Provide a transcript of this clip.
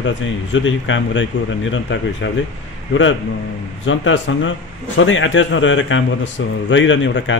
एउटा चाहिँ हिजोदेखि काम गरेको एउटा निरन्तरताको हिसाबले एउटा जनतासँग सधैँ एट्याचमा रहेर काम गर्न रहिरहने एउटा।